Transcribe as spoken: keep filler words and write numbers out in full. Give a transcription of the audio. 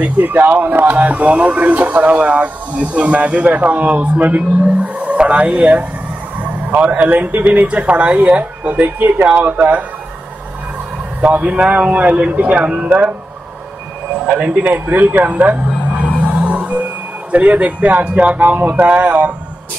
देखिए क्या होने वाला है। दोनों ड्रिल पे खड़ा हुआ है आज, जिसमें मैं भी बैठा हूँ उसमें भी खड़ा ही है और L N T भी नीचे खड़ा ही है। तो देखिए क्या होता है। तो अभी मैं हूँ L N T के अंदर, L N T नहीं ड्रिल के अंदर। चलिए देखते हैं आज क्या काम होता है और।